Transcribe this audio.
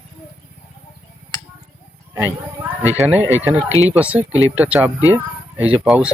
এই এখানে ক্লিপ আছে, ক্লিপটা চাপ দিয়ে এই যে পাউচ।